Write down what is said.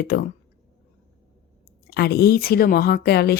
আর এই ছিল মহাকালেশ্বর।